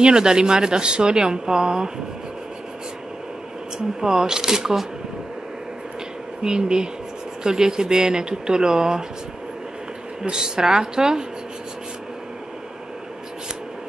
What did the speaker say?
Da limare da soli è un po' ostico, quindi togliete bene tutto lo strato.